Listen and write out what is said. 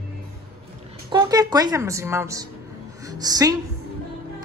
Qualquer coisa, meus irmãos. Sim.